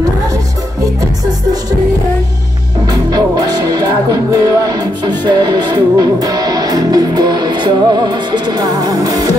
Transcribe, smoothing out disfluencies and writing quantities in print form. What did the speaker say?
Marzyć i tak zazdroszczę jej. Bo właśnie taką byłam, nim przyszedłeś tu. I w głowie wciąż jeszcze mam.